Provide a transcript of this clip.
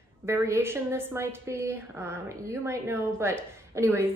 variation this might be. You might know, but anyway,